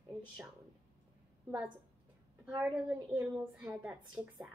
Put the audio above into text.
and shone. Muzzle, the part of an animal's head that sticks out.